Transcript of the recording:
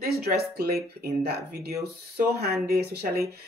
This dress clip in that video, so handy, especially